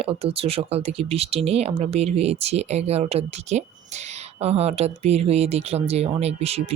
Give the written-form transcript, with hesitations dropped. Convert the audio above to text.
অথচ সকাল থেকে বৃষ্টি নেই। আমরা বের হয়েছি 11টার দিকে। হঠাৎ বের হয়ে দেখলাম যে অনেক বেশি।